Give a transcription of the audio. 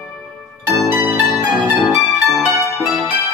(no speech)